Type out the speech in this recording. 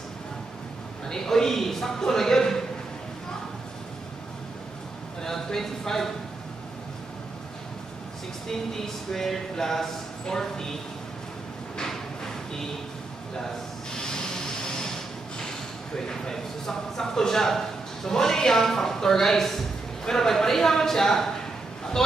Ani, oy, sakto na gyud. 25. 16t squared plus 40 t plus 25. So, sakto siya. So, mo na iyang factor, guys. Pero kay pareha man siya, ato.